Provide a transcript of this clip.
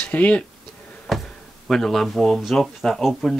Here, when the lamp warms up, that opens.